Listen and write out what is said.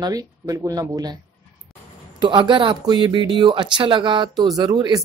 भी बिल्कुल ना भूलें। तो अगर आपको ये वीडियो अच्छा लगा तो ज़रूर इस।